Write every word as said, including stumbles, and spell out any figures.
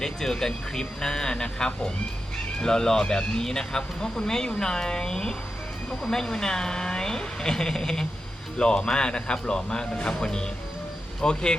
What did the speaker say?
ได้เจอกันคลิปหน้านะครับผม หล่อๆแบบนี้นะครับ คุณพ่อคุณแม่อยู่ไหน คุณพ่อคุณแม่อยู่ไหน หล่อมากนะครับ หล่อมากนะครับคนนี้ โอเค